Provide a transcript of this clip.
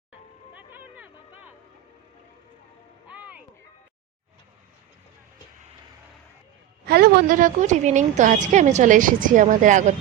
Hello বন্ধুরা, good evening. তো আজকে আমি চলে এসেছি আমাদের।